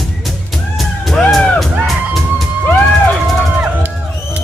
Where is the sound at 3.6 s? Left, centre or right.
Right.